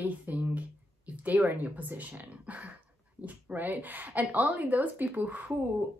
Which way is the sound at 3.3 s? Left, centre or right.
Right.